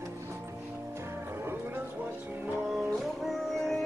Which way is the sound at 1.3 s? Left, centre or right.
Right.